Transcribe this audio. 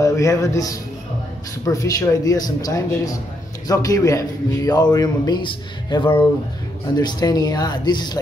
We have this superficial idea sometimes that it's okay, we all human beings have our understanding, this is.